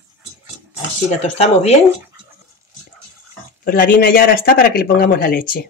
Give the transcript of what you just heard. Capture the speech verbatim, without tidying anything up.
Así la tostamos bien. Pues la harina ya ahora está para que le pongamos la leche.